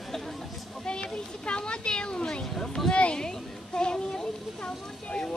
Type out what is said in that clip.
Foi a minha principal modelo, mãe. Mãe, foi a minha principal modelo.